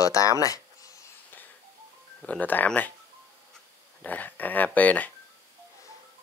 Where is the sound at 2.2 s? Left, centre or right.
Left.